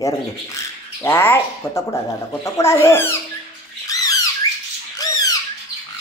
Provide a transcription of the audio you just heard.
இறங்கு. ஏய், கொத்தக்கூடாது, அதை கொத்தக்கூடாது.